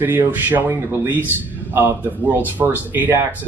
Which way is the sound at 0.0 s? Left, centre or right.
Right.